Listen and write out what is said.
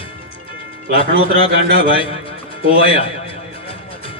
Lakhnotra Gandabhai Kovaya.